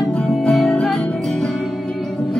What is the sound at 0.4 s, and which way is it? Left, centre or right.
Music, centre.